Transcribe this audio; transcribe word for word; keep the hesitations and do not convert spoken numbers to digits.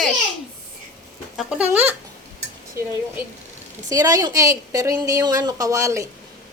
Ako na nga. Sira yung egg. Sira yung egg, pero hindi yung ano, kawali.